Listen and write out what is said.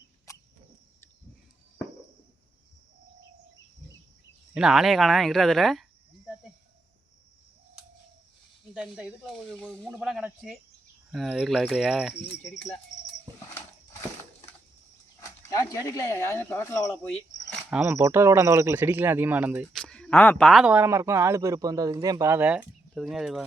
என்ன ஆளையே காணா எங்கிட்ட அதில்? இந்த இந்த இதுக்குள்ள ஒரு 3 பழம் கிடச்சி. இருக்கல இருக்கலையா? செடிக்கல. யாரும் செடிக்கல, யாருமே பிறக்கல அவ்வளோ போய். ஆமாம், பொட்டலோட அந்த அளவுக்கு செடிக்கெலாம் அதிகமாக நடந்து. ஆமாம், பாதை ஓரமாக இருக்கும், ஆள் பேர் இப்போ வந்து அதுக்கு தான் பாதை. அதுக்குன்னே.